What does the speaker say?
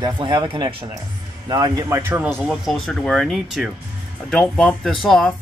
Definitely have a connection there. Now I can get my terminals a little closer to where I need to. Don't bump this off.